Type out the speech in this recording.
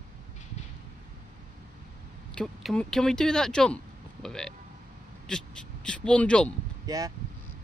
Can we do that jump with it? Just one jump? Yeah.